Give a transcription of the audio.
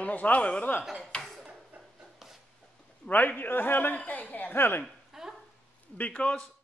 Uno sabe, ¿verdad? Right, Helen? Okay, Helen. Helen. Because.